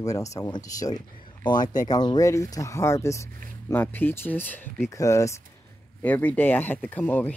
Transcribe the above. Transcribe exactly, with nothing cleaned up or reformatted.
What else I want to show you? Oh, I think I'm ready to harvest my peaches because every day I have to come over.